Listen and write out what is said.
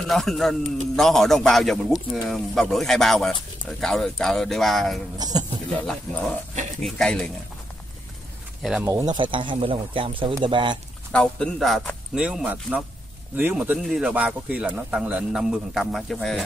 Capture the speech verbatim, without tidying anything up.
Nó nó nó hồi đó một bao, giờ mình quất bao rưỡi hai bao mà cạo cạo đê ba là lặt nữa nghe cây liền. Vậy là mũ nó phải tăng hai mươi lăm phần trăm so với đê ba. Đâu tính ra nếu mà nó nếu mà tính đi đê ba có khi là nó tăng lên năm mươi phần trăm chứ không phải.